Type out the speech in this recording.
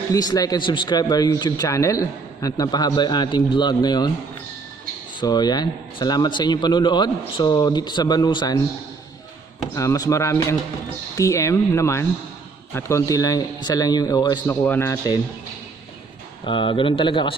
Please like and subscribe our YouTube channel. At napahaba ang ating vlog ngayon. So yan. Salamat sa inyong panunood. So dito sa Banusan, mas marami ang TM naman. At konti lang, isa lang yung OS na kuha natin. Ganun talaga kasi.